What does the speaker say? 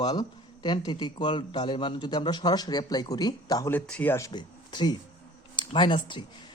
Tan theta equal ঢালের মান যদি আমরা সরাসরি অ্যাপ্লাই করি, তাহলে থ্রি আসবে, three, minus three.